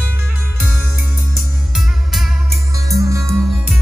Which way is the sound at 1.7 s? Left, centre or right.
Centre.